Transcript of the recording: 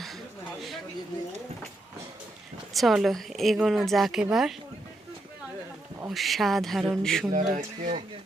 চলো এগোনো যাক এবার। অসাধারণ সুন্দর।